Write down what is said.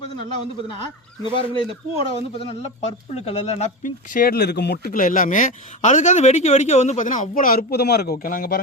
வந்து நல்லா வந்து பார்த்தீங்கன்னா இங்கே பாருங்களேன், இந்த பூவோட வந்து பார்த்தீங்கன்னா நல்லா பர்பிள் கலரில் நான் பிங்க் ஷேடில் இருக்கும் மொட்டுக்கள் எல்லாமே. அதுக்காக வெடிக்க வெடிக்க வந்து பார்த்தீங்கன்னா அவ்வளோ அற்புதமாக இருக்கும். ஓகே, நாங்கள் பாருங்க.